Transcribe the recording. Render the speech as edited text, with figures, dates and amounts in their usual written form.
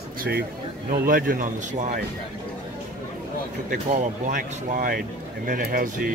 See, no legend on the slide. That's what they call a blank slide, and then it has the